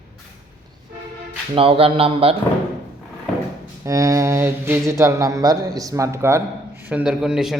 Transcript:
নওগাঁর number, digital number, smart card, সুন্দর condition.